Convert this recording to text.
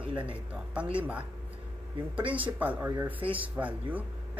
Ilan na ito? Panglima, yung principal or your face value.